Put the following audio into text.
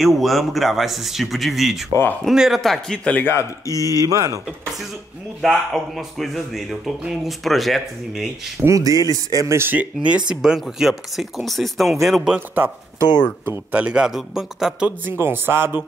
Eu amo gravar esse tipo de vídeo. Ó, o Neira tá aqui, tá ligado? E, mano, eu preciso mudar algumas coisas nele. Eu tô com alguns projetos em mente. Um deles é mexer nesse banco aqui, ó. Porque como vocês estão vendo, o banco tá torto, tá ligado? O banco tá todo desengonçado.